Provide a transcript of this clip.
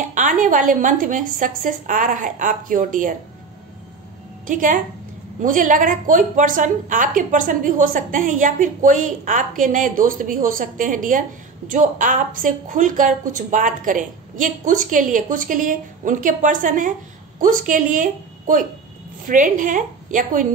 आने वाले मंथ में सक्सेस आ रहा है आपकी ओर डियर, ठीक है। मुझे लग रहा है कोई पर्सन आपके पर्सन भी हो सकते हैं या फिर कोई आपके नए दोस्त भी हो सकते हैं डियर, जो आपसे खुलकर कुछ बात करें। ये कुछ के लिए उनके पर्सन है, कुछ के लिए कोई फ्रेंड है या कोई।